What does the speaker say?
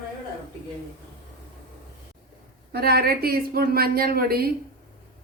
ഒരു അര ടീസ്പൂൺ മഞ്ഞൾപ്പൊടി.